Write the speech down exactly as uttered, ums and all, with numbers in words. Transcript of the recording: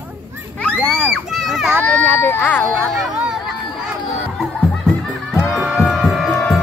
Ya, mantap ini A B A.